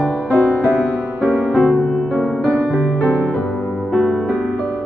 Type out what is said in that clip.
(no speech)